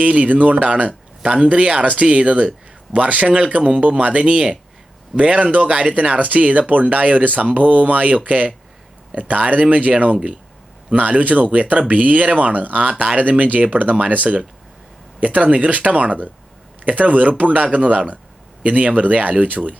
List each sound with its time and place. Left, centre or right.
0.0 s speech: right